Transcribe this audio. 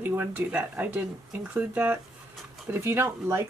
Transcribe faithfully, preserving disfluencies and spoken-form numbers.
You want to do that. I didn't include that, but if you don't like